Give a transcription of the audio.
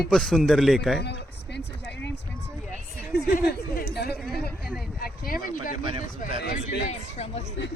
खूपच सुंदर लेक आहे. Spencer, is that your name, Spencer? Yes. No. And then Cameron, you got to move this way. I learned your names from listening.